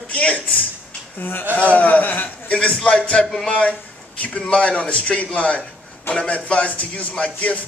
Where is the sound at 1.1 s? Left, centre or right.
Left.